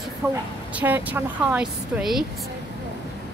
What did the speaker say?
Beautiful church on High Street.